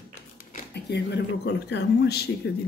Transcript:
Aqui agora eu vou colocar uma xícara de